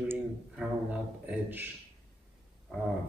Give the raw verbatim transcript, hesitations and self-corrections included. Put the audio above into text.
Crown up edge uh,